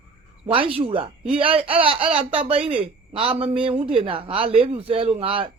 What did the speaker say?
ဝိုင်းရှူတာဒီအဲ့ဒါတပ်ပိန်းနေငါမမြင်ဘူးထင်တာငါလေးဖြူဆဲလို့ငါ။